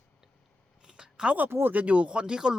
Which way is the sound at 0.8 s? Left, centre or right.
Centre.